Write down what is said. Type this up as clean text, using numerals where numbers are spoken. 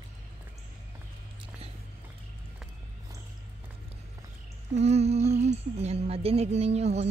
Yan, madinig ninyo.